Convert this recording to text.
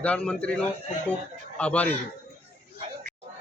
પ્રધાનમંત્રીનો ખૂબ ખૂબ આભારી છું.